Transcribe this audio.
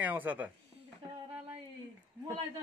आउँछ त? बिचरालाई मलाई त।